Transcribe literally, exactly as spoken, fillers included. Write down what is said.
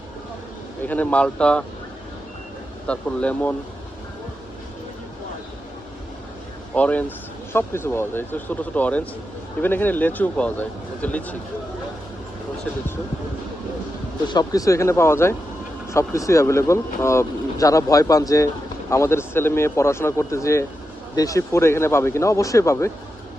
এখানে মালটা, তারপর লেমন, অরেঞ্জ সব কিছু পাওয়া যায়। এই যে ছোটো ছোটো অরেঞ্জ, ইভেন এখানে লেচুও পাওয়া যায়। এই যে লিচি হচ্ছে লিচু। তো সব কিছু এখানে পাওয়া যায়, সব কিছুই অ্যাভেলেবল। যারা ভয় পান যে আমাদের ছেলে মেয়ে পড়াশোনা করতে যে দেশি ফুড এখানে পাবে কিনা, অবশ্যই পাবে।